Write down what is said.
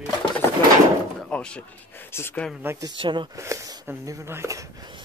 Subscribe. Oh shit. Subscribe and like this channel and leave a like.